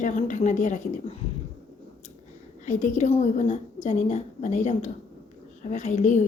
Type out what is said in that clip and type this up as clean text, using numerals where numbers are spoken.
এখন ঢাকনা দিয়া রাখি দিব। খাইতে কীরকম হইব না জানি না, বানাইলাম তো, সবাই খাইলেই।